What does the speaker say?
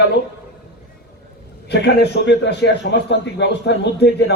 গেল। সেখানে সোভিয়েত রাশিয়ার সমাজতান্ত্রিক ব্যবস্থার মধ্যে যে